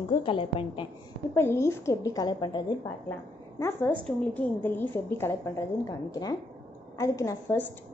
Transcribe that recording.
Colour பண்ணிட்டேன். இப்போ லீஃப்க்கு எப்படி கலர் பண்ணுறதுன்னு பார்க்கலாம். நான் ஃபர்ஸ்ட் உங்களுக்கு இந்த லீஃப் எப்படி கலர் பண்ணுறதுன்னு காமிக்கிறேன். அதுக்கு நான் ஃபர்ஸ்ட்